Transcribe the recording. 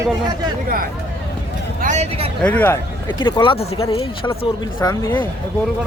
কি রে কলা আছে কারে? এই শালা চোর বিল সামনে। গরু।